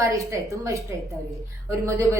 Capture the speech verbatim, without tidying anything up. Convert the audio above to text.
ಭಾರಿ ಇಷ್ಟ ಆಯ್ತು, ತುಂಬಾ ಇಷ್ಟ ಆಯ್ತು ಅವರಿಗೆ. ಅವ್ರಿಗೆ ಮದುವೆ.